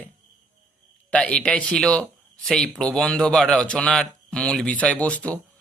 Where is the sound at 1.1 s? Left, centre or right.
Left.